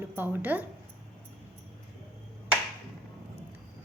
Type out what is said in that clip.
Powder.